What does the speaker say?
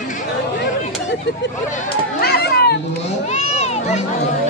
Di luar.